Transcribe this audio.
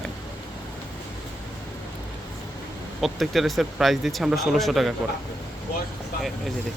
প্রত্যেকটা ড্রেসের প্রাইস দিচ্ছি আমরা 1600 টাকা করে। এই যে।